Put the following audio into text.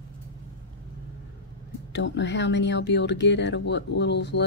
Don't know how many I'll be able to get out of what little's left.